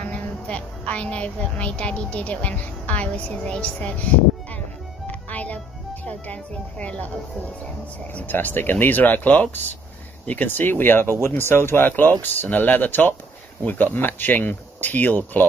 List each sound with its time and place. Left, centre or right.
0.1 s a woman's voice: centre
5.0 s music: left
6.0 s speech: left
8.1 s speech: left